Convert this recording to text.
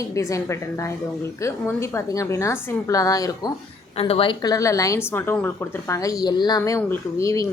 Design pattern தான் இது உங்களுக்கு. முந்தி பார்த்திங்க அப்படின்னா சிம்பிளாக தான் இருக்கும். அந்த ஒயிட் கலரில் லைன்ஸ் மட்டும் உங்களுக்கு கொடுத்துருப்பாங்க. எல்லாமே உங்களுக்கு வீவிங்.